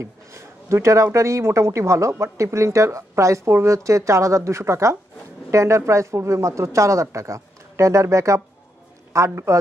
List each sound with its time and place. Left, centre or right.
0.0 s a woman's voice: right